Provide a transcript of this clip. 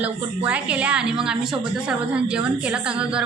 लवकर पोळ्या केल्या आणि मग आम्ही सोबतच सर्वजण जेवण केलं, कारण का गरम.